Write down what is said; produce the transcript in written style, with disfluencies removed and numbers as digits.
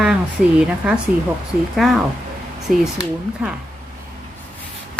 าง 4 นะคะ 46 49 40 ค่ะ